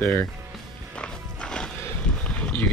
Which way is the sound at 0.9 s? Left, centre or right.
Centre.